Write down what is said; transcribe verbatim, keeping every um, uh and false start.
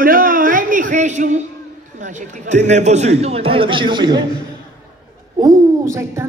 No, e mi fece un... Ma c'è ti Ti nervosì, parla vicino al microfono. Uh, settanta.